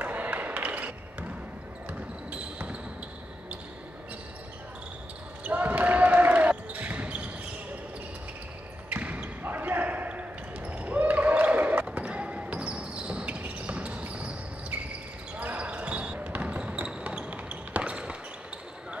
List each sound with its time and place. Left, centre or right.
0.0 s a sound: right
1.9 s basketball bounce: right
5.4 s basketball bounce: right
8.9 s basketball bounce: right